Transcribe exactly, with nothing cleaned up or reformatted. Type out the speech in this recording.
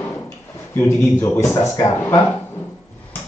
Io utilizzo questa scarpa.